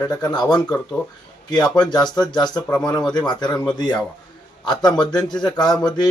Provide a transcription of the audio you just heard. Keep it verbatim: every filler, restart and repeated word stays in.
पर्यटकांना आवाहन करतो की आपण जास्तीत जास्त प्रमाणामध्ये माथेरानमध्ये यावा. आता मध्यंतरीच्या काळामध्ये.